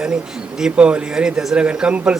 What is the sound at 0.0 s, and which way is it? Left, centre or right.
Speech, centre.